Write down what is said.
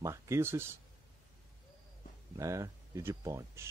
Marquises, né, e de pontes.